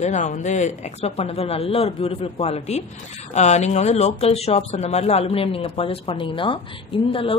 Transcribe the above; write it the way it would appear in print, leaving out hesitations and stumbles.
நான் வந்து எக்ஸ்பெக்ட் பண்ணது நல்ல ஒரு பியூட்டிஃபுல் குவாலிட்டி. நீங்கள் வந்து லோக்கல் ஷாப்ஸ் அந்த மாதிரிலாம் அலுமினியம் நீங்கள் பர்ச்சேஸ் பண்ணிங்கன்னா இந்த அளவு.